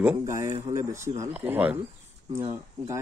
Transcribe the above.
গাই হ'লে বেছি ভাল। গাই।